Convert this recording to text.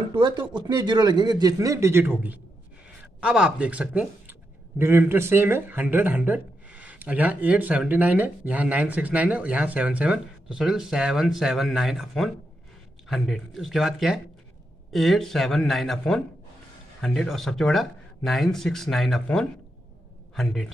2 है तो उतने जीरो लगेंगे जितनी डिजिट होगी। अब आप देख सकते हैं डिनोमिनेटर सेम है 100 100, और यहाँ 879 है, यहाँ 969 है और यहाँ 77, तो सॉरी 779 अपॉन 100। उसके बाद क्या है 879 अपॉन 100 और सबसे बड़ा 969 अपॉन 100।